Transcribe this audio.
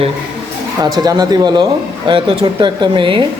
আচ্ছা জান্নাতি বলো, এত ছোট্ট একটা মেয়ে।